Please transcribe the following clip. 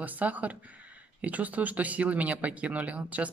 Сахар. И чувствую, что силы меня покинули. Вот сейчас.